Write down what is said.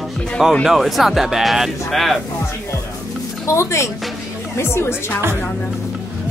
Oh no, it's not that bad. It's bad. Whole thing. Missy was chowing on them.